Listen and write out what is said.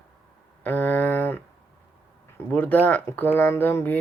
Burada kullandığım büyük